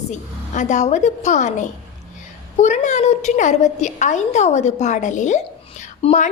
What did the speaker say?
அதாவது பானை. புறநானூற்றின் 65வது பாடலில்.